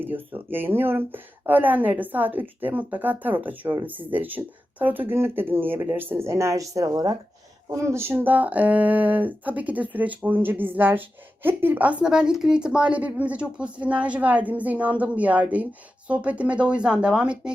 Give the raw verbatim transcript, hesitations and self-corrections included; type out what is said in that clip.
Videosu yayınlıyorum. Öğlenleri de saat üçte mutlaka tarot açıyorum sizler için. Tarotu günlük de dinleyebilirsiniz enerjisel olarak. Bunun dışında e, tabii ki de süreç boyunca bizler hep bir, aslında ben ilk gün itibariyle birbirimize çok pozitif enerji verdiğimize inandığım bir yerdeyim. Sohbetime de o yüzden devam etmeye